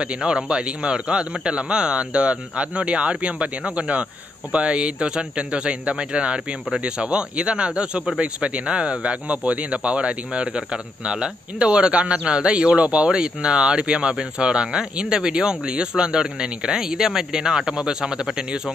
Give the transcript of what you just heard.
பார்த்தீங்கன்னா ரொம்ப அதிகமாக இருக்கும். அது மட்டும் இல்லாமல் அதனுடைய ஆர்பிஎம் பார்த்தீங்கன்னா கொஞ்சம் இப்போ 8000 10,000 இந்த மாதிரியான ஆர்பிஎம் ப்ரொடியூஸ் ஆகும். இதனால தான் சூப்பர் பைக்ஸ் பார்த்தீங்கன்னா வேகமாக போகுது, இந்த பவர் அதிகமாக இருக்கிற காரணத்தினால. இந்த ஒரு காரணத்தினால தான் இவ்வளோ பவர் இத்தனை ஆர்பிஎம் அப்படின்னு சொல்கிறாங்க. இந்த வீடியோ உங்களுக்கு யூஸ்ஃபுல்லாக இருந்திருக்குன்னு நினைக்கிறேன். இதே மாதிரினா ஆட்டோமொபைல் சம்மந்தப்பட்ட நியூஸ்.